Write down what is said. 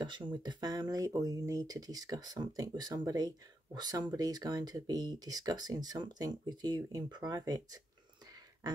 With the family, or you need to discuss something with somebody, or somebody's going to be discussing something with you in private.